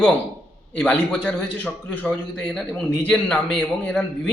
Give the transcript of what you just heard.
এবং এই বালি প্রচার হয়েছে সক্রিয় সহযোগিতা এনার, এবং নিজের নামে এবং এনার বিভিন্ন।